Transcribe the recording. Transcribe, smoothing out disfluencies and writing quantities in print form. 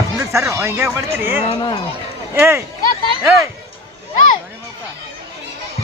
Sir, ಹಿಂಗೆ ಮಾಡ್ತೀರಿ? ಏಯ್ ಏಯ್.